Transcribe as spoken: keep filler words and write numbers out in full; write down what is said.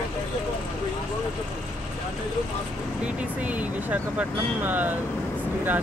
DTC Visakhapatnam Shri Raj.